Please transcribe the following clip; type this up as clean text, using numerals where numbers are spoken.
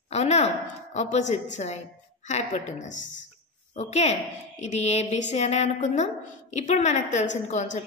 అవునా? Opposite side, hypotenuse. Okay, ఇది ABC అని అనుకుందాం. ఇప్పుడు మనకు తెలిసిన కాన్సెప్ట్.